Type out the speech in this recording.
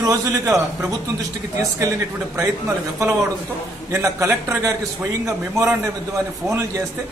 రోజులుగా ప్రభుత్వం దృష్టికి తీసుకెళ్లినటువంటి ప్రయత్నాలు విఫలమవడంతో నిన్న కలెక్టర్ గారికి స్వయంగా మెమోరాండం ఇద్దామని ఫోన్లు చేస్తే.